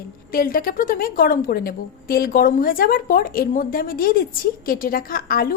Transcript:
তেলটাকে প্রথমে গরম করে নেব। তেল গরম হয়ে যাওয়ার পর এর মধ্যে আমি দিয়ে দিচ্ছি কেটে রাখা আলু।